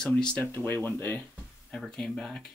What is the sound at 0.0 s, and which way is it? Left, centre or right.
Speech, centre.